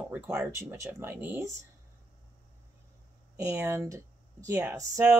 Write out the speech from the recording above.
Require too much of my knees. And yeah, so